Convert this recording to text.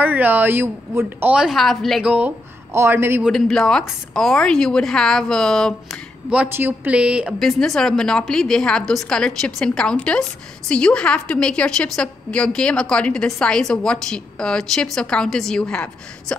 You would all have Lego or maybe wooden blocks, or you would have what you play, a business or a monopoly. They have those colored chips and counters. So you have to make your chips or your game according to the size of what chips or counters you have. So